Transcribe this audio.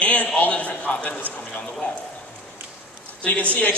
And all the different content that's coming on the web. So you can see I